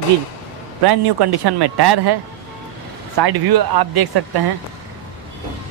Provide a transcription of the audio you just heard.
Brand new condition में tyre है। Side view आप देख सकते हैं।